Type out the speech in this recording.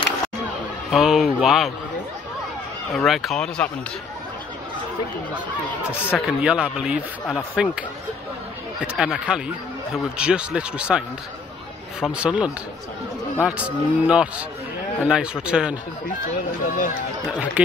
Oh wow. A red card has happened. It's a second yellow, I believe, and I think it's Emma Kelly, who we've just literally signed from Sunderland. That's not a nice return.